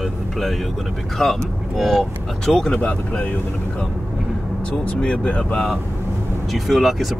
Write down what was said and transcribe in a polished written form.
The player you're going to become, or are talking about the player you're going to become. Talk to me a bit about, do you feel like it's a